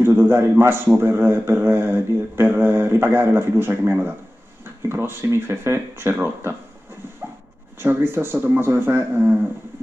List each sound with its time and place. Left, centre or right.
0.0 s a man's voice: right
7.8 s speech: right